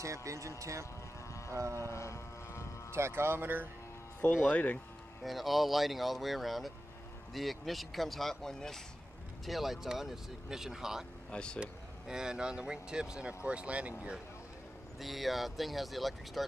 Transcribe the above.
Temp, engine temp, tachometer. Full lighting. And all lighting all the way around it. The ignition comes hot when this taillight's on. It's ignition hot. I see. And on the wingtips and of course landing gear. The thing has the electric start.